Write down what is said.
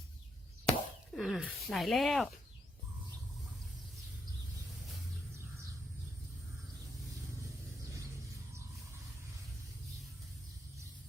ได้แล้ว